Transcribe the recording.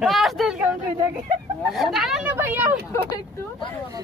পাশ দিল কেমন করে দেখে। দাঁড়ান না ভাইয়া, একটু।